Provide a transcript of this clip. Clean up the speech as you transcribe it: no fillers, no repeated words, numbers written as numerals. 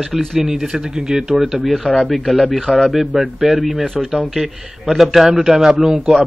आजकल इसलिए नहीं दे सकते क्योंकि थोड़ी तबीयत ख़राब है, गला भी ख़राब है, बट फिर भी मैं सोचता हूँ कि मतलब time to time आप लोगों को।